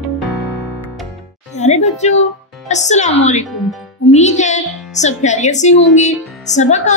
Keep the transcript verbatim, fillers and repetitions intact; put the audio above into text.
प्यारे बच्चों, अस्सलाम वालेकुम। उम्मीद है सब खैरियत से होंगे। सबक।